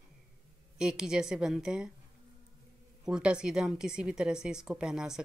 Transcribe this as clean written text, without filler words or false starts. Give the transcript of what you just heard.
एक ही जैसे बनते हैं, उल्टा सीधा हम किसी भी तरह से इसको पहना सकते।